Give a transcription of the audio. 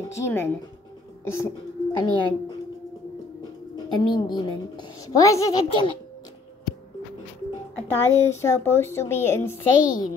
Demon. I mean demon. Why is it a demon? I thought it was supposed to be insane.